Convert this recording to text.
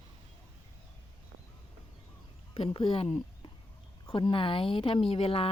เพื่อนๆ คนไหนถ้ามีเวลา